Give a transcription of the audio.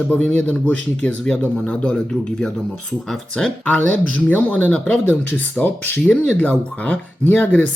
Bowiem jeden głośnik jest wiadomo na dole, drugi wiadomo w słuchawce, ale brzmią one naprawdę czysto, przyjemnie dla ucha, nieagresywnie.